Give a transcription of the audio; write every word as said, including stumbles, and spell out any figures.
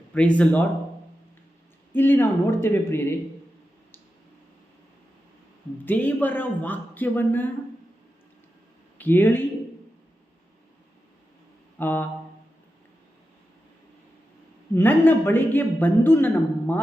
Praise the Lord. ಇಲ್ಲಿ ನಾವು ನೋಡ್ತೇವೆ ಪ್ರಿಯರೇ, ದೇವರ ವಾಕ್ಯವನ್ನು ಕೇಳಿ ಆ, ನನ್ನ ಬಳಿಗೆ ಬಂದು ನನ್ನ.